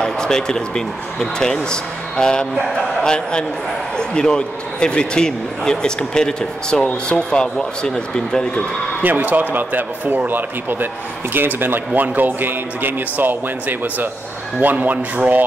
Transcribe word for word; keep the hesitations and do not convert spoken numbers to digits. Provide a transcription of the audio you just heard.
I expected has been intense, um, and, and you know, every team is competitive. So, so far what I've seen has been very good. Yeah, we've talked about that before. A lot of people that the games have been like one-goal games. The game you saw Wednesday was a one one draw.